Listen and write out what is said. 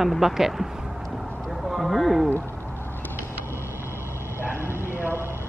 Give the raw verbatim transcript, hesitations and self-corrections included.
On the bucket. Ooh.